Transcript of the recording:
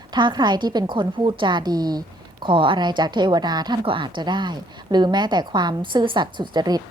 ถ้าใครที่เป็นคนพูดจาดี ขออะไรจากเทวดาท่านก็อาจจะได้ หรือแม้แต่ความซื่อสัตย์สุจริต